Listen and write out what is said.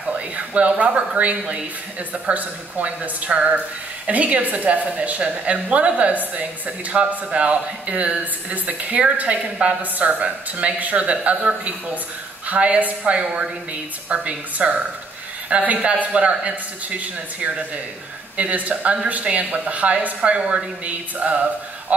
Well, Robert Greenleaf is the person who coined this term, and he gives a definition. And one of those things that he talks about is it is the care taken by the servant to make sure that other people's highest priority needs are being served. And I think that's what our institution is here to do. It is to understand what the highest priority needs of